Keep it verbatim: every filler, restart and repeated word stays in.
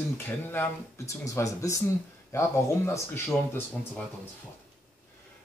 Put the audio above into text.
Kennenlernen beziehungsweise wissen, ja, warum das geschirmt ist und so weiter und so fort.